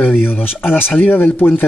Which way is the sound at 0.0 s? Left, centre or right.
Left.